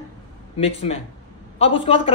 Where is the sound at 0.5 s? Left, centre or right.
Left.